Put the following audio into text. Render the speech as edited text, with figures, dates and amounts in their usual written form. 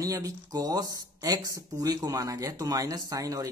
अभी cos x पूरे को माना गया तो माइनस साइन और।